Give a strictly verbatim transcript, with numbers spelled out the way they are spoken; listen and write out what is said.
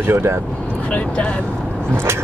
Your dad. Hello, Dad.